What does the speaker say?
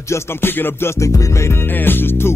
Just I'm kicking up dust and cremated ashes too.